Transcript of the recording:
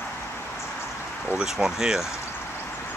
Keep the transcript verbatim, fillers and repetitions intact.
Or this one here.